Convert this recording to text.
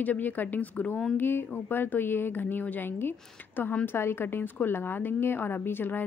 जब ये cuttings grow होंगी ऊपर तो ये घनी हो जाएंगी, तो हम सारी कटिंग्स को लगा देंगे। और अभी चल रहा है।